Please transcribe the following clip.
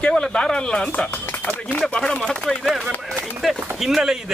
ಕೇವಲ ದಾರ ಅಲ್ಲ ಅಂತ, ಅದರ ಹಿಂದೆ ಬಹಳ ಮಹತ್ವ ಇದೆ, ಅದರ ಹಿಂದೆ ಹಿನ್ನೆಲೆ ಇದೆ.